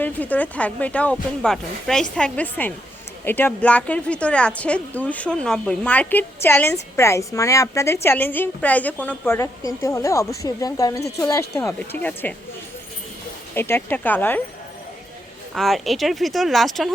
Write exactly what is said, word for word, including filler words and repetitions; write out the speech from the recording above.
এর ভিতরে থাকবে। এটা open button, price থাকবে সেম। এটা ব্ল্যাকের ভিতরে আছে, দুশো নব্বই। Market challenge price, মানে আপনাদের চ্যালেঞ্জিং প্রাইসে কোনো প্রোডাক্ট কিনতে হলে অবশ্যই ইব্রাহিম গার্মেন্টসে চলে আসতে হবে, ঠিক আছে? এটা একটা কালার, আর এটার ভিতর লাস্ট।